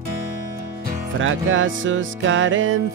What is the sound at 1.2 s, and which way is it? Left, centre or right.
Music, right.